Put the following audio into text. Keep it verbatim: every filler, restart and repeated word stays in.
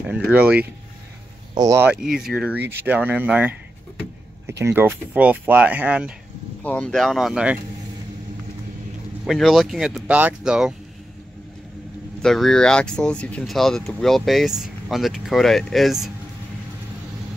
And really a lot easier to reach down in there. I can go full flat hand, pull them down on there. When you're looking at the back though, the rear axles, you can tell that the wheelbase on the Dakota is